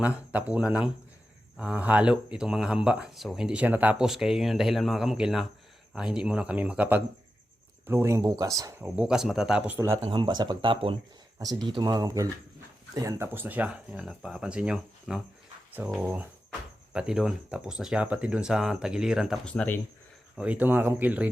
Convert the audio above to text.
Na tapunan ng halo itong mga hamba. So hindi siya natapos, kaya yun yung dahilan mga kamukil na hindi muna kami makapag flooring bukas. O bukas matatapos to lahat ng hamba sa pagtapon. Kasi dito mga kamukil, ayan, tapos na siya. Ayan, napapansin nyo, no? So pati doon tapos na siya, pati doon sa tagiliran tapos na rin. O ito mga kamukil, ready.